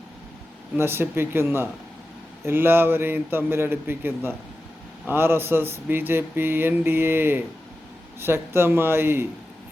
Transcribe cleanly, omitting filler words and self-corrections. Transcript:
നശിപ്പിക്കുന്ന, എല്ലാവരെയും തമ്മിലടിപ്പിക്കുന്ന RSS, BJP, NDA ശക്തമായി.